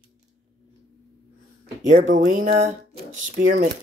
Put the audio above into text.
Yerbabuena, Spearmint.